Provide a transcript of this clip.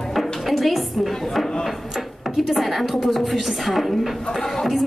In Dresden gibt es ein anthroposophisches Heim. In diesem